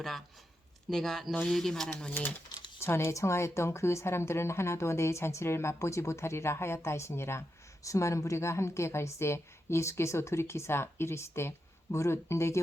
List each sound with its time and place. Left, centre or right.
0.9 s speech: centre
1.9 s speech: left
2.8 s a woman's voice: left